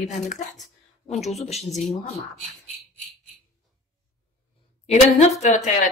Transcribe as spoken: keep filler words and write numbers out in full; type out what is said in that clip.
من تحت ونجوزو باش نزينوها مع بعض. إذا هنا الفطيره تاعي.